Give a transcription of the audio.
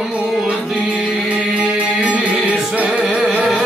Uzdiše.